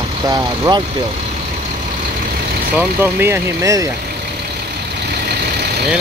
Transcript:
Hasta Rockville. Son 2 millas y media.